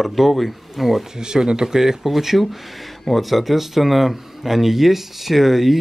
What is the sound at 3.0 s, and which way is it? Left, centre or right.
Speech, centre.